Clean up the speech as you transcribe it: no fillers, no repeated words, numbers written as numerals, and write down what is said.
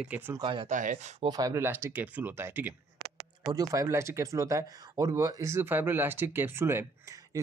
Capsule कहा जाता है, वो फाइब्रोइलास्टिक कैप्सूल होता है, ठीक है। और जो फाइब्रोइलास्टिक कैप्सूल होता है और वह इस फाइब्रोइलास्टिक कैप्सूल है।